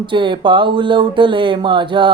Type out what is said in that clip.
तुमचे पाऊल उठले माझ्या.